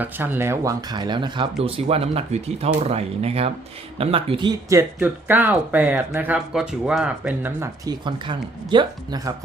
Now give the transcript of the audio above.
Production แล้ววางขายแล้วนะครับ ดูซิว่าน้ำหนักอยู่ที่เท่าไหร่นะครับ น้ำหนักอยู่ที่ 7.98 นะครับ ก็ถือว่าเป็นน้ำหนักที่ค่อนข้างเยอะนะครับ